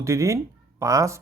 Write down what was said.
প্রতিদিন 5।